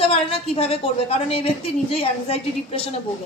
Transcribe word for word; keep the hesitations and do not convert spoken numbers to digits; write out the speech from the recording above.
পারে না কিভাবে করবে, কারণ এই ব্যক্তি নিজেই অ্যাংজাইটি ডিপ্রেশনে ভোগে।